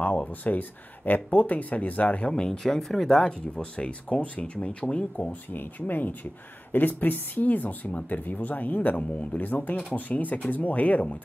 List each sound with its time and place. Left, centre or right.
0.3 s speech: left
2.6 s speech: centre
5.5 s speech: left